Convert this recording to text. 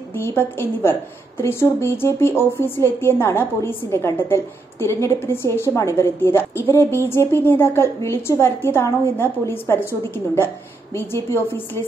ദീപക് എന്നിവർ തൃശൂർ BJP ഓഫീസിലെത്തിയെന്നാണ് പോലീസിന്റെ കണ്ടെത്തൽ. തിരഞ്ഞെടുപ്പിന് ശേഷമാണ് ഇവർ എത്തിയത്. ഇവരെ BJP നേതാക്കൾ വിളിച്ചു വരുത്തിയതാണോ എന്ന് പോലീസ് പരിശോധിക്കുന്നുണ്ട്. BJP ഓഫീസിലെ